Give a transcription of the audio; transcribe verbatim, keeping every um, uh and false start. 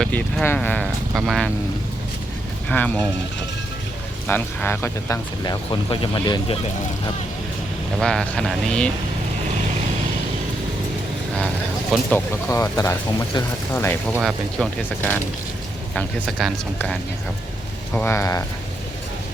กติถ้าประมาณ ห้าโมงครับ ร้านค้าก็จะตั้งเสร็จแล้วคนก็จะมาเดินเยอะแล้วนะครับ แต่ว่าขณะนี้ อ่าฝนตกแล้วก็ตลาดคงไม่คึกคักเท่าไหร่เพราะว่าเป็นช่วงเทศกาล หลังเทศกาลสงกรานต์นะครับ เพราะว่า